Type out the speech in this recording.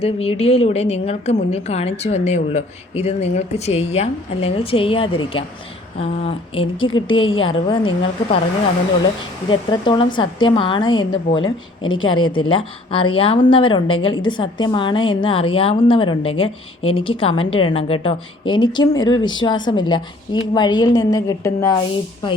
ഇത് വീഡിയോയിലൂടെ നിങ്ങൾക്ക് മുന്നിൽ കാണിച്ചു എന്നേ ഉള്ളൂ. ഇത് നിങ്ങൾക്ക് ചെയ്യാം, അല്ലെങ്കിൽ ചെയ്യാതിരിക്കാം. എനിക്ക് കിട്ടിയ ഈ അറിവ് നിങ്ങൾക്ക് പറഞ്ഞു തന്നതേ ഉള്ളൂ. ഇത് എത്രത്തോളം സത്യമാണ് എന്ന് പോലും എനിക്കറിയത്തില്ല. അറിയാവുന്നവരുണ്ടെങ്കിൽ, ഇത് സത്യമാണ് എന്ന് അറിയാവുന്നവരുണ്ടെങ്കിൽ എനിക്ക് കമന്റ് ഇടണം കേട്ടോ. എനിക്കും ഒരു വിശ്വാസമില്ല ഈ വഴിയിൽ നിന്ന് കിട്ടുന്ന ഈ.